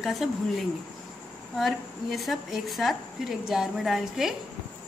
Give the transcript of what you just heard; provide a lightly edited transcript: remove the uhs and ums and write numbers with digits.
हल्का सा भून लेंगे और ये सब एक साथ फिर एक जार में डाल के।